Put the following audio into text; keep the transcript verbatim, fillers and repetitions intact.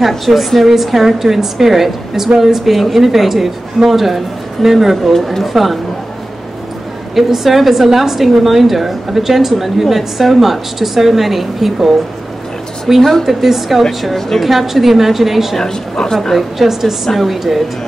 Captures Snowy's character and spirit, as well as being innovative, modern, memorable, and fun. It will serve as a lasting reminder of a gentleman who meant so much to so many people. We hope that this sculpture will capture the imagination of the public just as Snowy did.